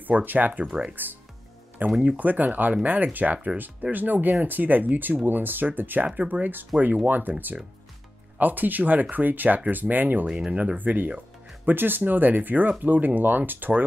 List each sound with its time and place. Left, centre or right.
0.0 s speech: right
6.0 s speech: right
10.2 s speech: centre
11.6 s speech: right